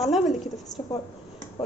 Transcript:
தலை வலிக்குது. First of all.